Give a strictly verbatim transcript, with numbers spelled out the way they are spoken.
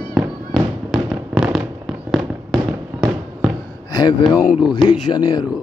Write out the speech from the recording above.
Réveillon do Rio de Janeiro.